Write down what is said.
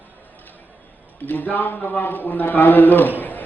నిజాం నవాబు ఉన్న కాలంలో.